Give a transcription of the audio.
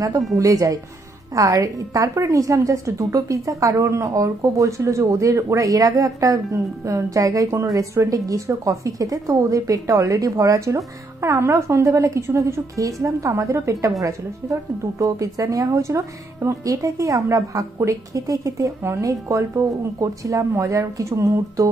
না তো ভুলে যাই। আর তারপরে নিয়েছিলাম জাস্ট দুটো পিৎজা, কারণ অর্ক বলছিল যে ওরা এর আগে একটা জায়গায় কোনো রেস্টুরেন্টে গিয়েছিল কফি খেতে, তো ওদের পেটটা অলরেডি ভরা ছিল, আর আমরাও সন্ধ্যেবেলা কিছু না কিছু খেয়েছিলাম, তো আমাদেরও পেটটা ভরা ছিল, সে কারণে দুটো পিৎজা নেওয়া হয়েছিল। এবং এটাকেই আমরা ভাগ করে খেতে খেতে অনেক গল্প করছিলাম, মজার কিছু মুহূর্ত।